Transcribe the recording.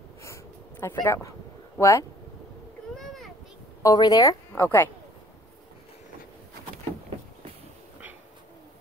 I forgot. What? Over there? Okay.